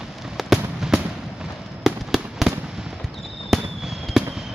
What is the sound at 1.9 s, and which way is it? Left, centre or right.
Fireworks, centre.